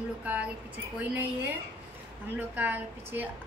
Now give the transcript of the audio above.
हम लोग का आगे पीछे कोई नहीं है। हम लोग का आगे पीछे।